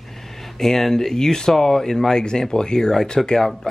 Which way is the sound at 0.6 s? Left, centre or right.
Centre.